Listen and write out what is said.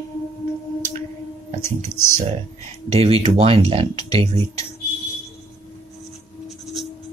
I think it's David Wineland. David.